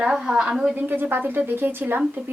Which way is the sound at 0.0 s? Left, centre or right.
Centre.